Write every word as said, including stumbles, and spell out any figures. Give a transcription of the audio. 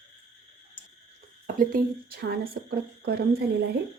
आपलं तेल छान असं कडक गरम झालेलं आहे.